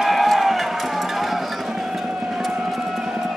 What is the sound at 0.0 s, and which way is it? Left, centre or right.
Music, centre.